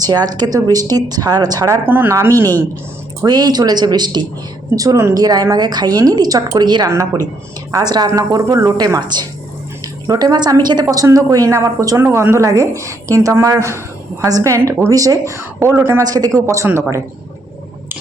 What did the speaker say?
আজকে তো বৃষ্টি ছাড়ার কোনো নামই নেই, হয়েই চলেছে বৃষ্টি। চলুন গিয়ে রাইমাকে খাইয়ে নিই, দিয়ে চট করে গিয়ে রান্না করি। আজ রান্না করব লোটে মাছ। লোটে মাছ আমি খেতে পছন্দ করি না, আমার প্রচণ্ড গন্ধ লাগে, কিন্তু আমার হাজব্যান্ড অভিষেক, ও লোটে মাছ খেতে খুব পছন্দ করে।